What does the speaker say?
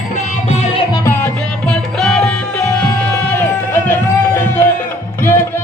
माझे पंढरीचे.